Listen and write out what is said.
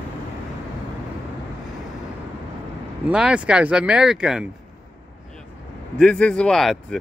Nice cars, American. Yes. This is what?